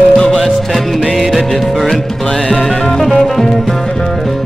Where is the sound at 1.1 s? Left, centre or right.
Centre.